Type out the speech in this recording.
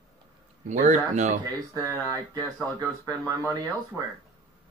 Word? No. If that's the case, then I guess I'll go spend my money elsewhere.